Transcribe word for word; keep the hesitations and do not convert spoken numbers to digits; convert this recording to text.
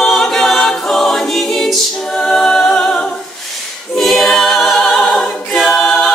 Konjića. Ja ga.